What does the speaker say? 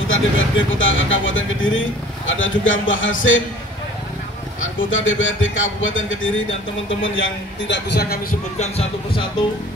Anggota DPRD Kota Kabupaten Kediri, ada juga Mbah Hasim, anggota DPRD Kabupaten Kediri, dan teman-teman yang tidak bisa kami sebutkan satu persatu.